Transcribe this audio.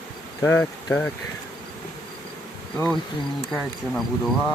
Так, так. Ой, мені кажеться, набудував.